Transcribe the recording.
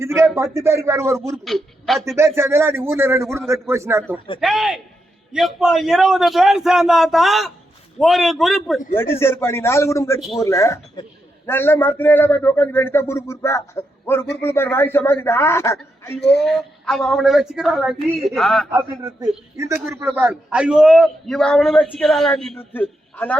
இதுக்கே 10 பேருக்கு வேற ஒரு குரூப். 10 பேர் சேர்ந்தாலும் நீ ஊர்ல 2 குடும்பம் கட்டு போச்சுன்னு அர்த்தம். டேய், இப்ப 20 பேர் சேர்ந்தா தான் ஒரு குரூப். எடு செருப்பா, நீ 4 குடும்பம் கட்டு ஊர்ல. நல்ல மரத்துல பார்த்து உட்காந்து வேண்டியதா குரூப் குரூப்பா. ஒரு குரூப்ல பாரு வாய் சமாக்குதா, ஐயோ அவன் அவனை வச்சுக்கிறாளாண்டி அப்படின்றது. இந்த குரூப்ல பாரு, ஐயோ இவன் அவனை வச்சுக்கிறாளாண்டின்றது. ஆனா.